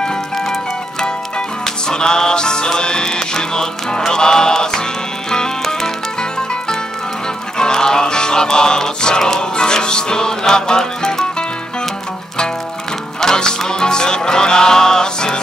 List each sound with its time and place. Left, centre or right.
1.9 s music: centre
7.5 s music: centre
13.2 s music: centre